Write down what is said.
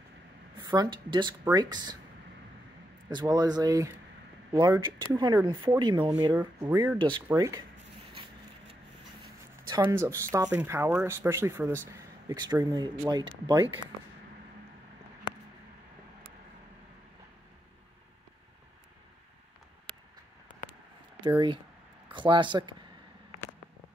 Front disc brakes, as well as a large 240 millimeter rear disc brake. Tons of stopping power, especially for this extremely light bike. Very classic.